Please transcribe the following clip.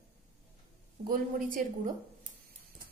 গোলমরিচের গুঁড়ো।